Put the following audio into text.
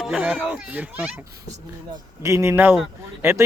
Gininaw. Ito.